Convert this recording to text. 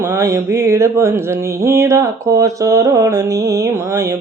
My ભીડ ભંજની, રાખો ચરણની my.